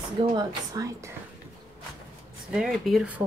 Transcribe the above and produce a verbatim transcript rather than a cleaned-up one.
Let's go outside. It's very beautiful.